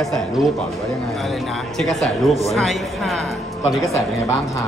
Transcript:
ระแสลูกก่อนหรือว่ายังไง อะไรนะ เช็คกระแสลูกหรือว่ายังไง ใช่ค่ะ ตอนนี้กระแสเป็นไงบ้างคะ